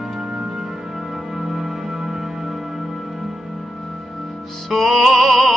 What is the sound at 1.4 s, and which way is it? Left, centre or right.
Music, centre.